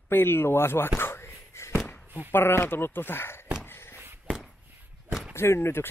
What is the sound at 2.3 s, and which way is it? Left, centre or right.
Speech, left.